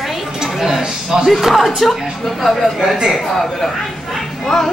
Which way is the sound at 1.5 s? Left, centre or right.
Centre.